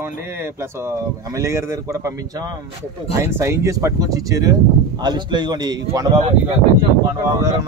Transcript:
Plus MLA గారి దగ్గర కూడా పంపించాం. ఆయన సైన్ చేసి పట్టుకొచ్చి ఇచ్చారు. ఆ లిస్టులో ఇదిగోండి ఈ కొండబాబు గారు.